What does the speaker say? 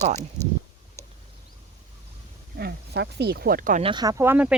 ก่อน สัก4 ขวดก่อนนะคะ เพราะว่ามันเป็น